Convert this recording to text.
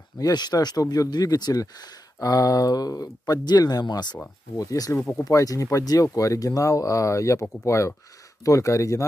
Но я считаю, что убьет двигатель поддельное масло. Вот. Если вы покупаете не подделку, а оригинал, а я покупаю только оригинал.